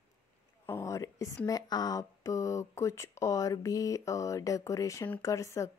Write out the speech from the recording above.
और इसमें आप कुछ और भी डेकोरेशन कर सकते।